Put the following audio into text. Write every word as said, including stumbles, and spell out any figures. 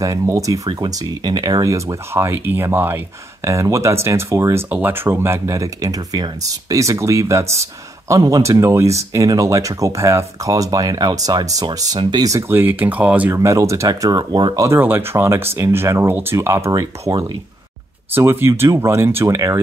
Than multi-frequency in areas with high E M I. And what that stands for is electromagnetic interference. Basically, that's unwanted noise in an electrical path caused by an outside source. And basically, it can cause your metal detector or other electronics in general to operate poorly. So if you do run into an area